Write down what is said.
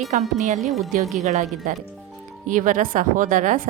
ಕಂಪನಿಯಲ್ಲಿ ಉದ್ಯೋಗಿಗಳಾಗಿದ್ದಾರೆ. ಇವರ ಸಹೋದರ.